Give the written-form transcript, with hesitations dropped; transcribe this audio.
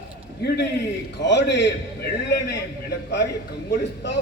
ಇಡೀ ಕಾಡೇ ಬೆಳ್ಳನೆ ಬೆಳಕಾಗಿ ಕಂಗೊಳಿಸ್ತಾ.